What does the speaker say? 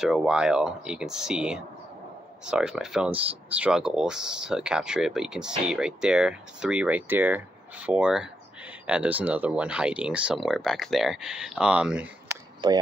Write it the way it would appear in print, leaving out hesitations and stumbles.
After a while, you can see, sorry if my phone struggles to capture it, but you can see right there, 3 right there, 4, and there's another one hiding somewhere back there. But yeah.